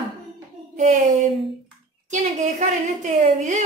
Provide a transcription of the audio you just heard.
Tienen que dejar en este video.